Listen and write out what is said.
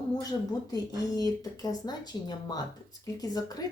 Може бути і таке значення мати, оскільки закрите.